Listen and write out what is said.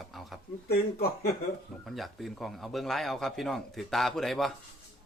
เอาครับ มันตื่นก่อน นกมันอยากตื่นกล้องเอาเบิ้งไลายเอาครับพี่น้องถือตาผู้ใดบ่